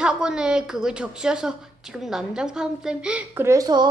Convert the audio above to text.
학원을 그걸 적셔서 지금 난장판 때문에 그래서.